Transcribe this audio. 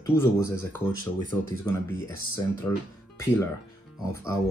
Gattuso was as a coach, so we thought he's going to be a central pillar of our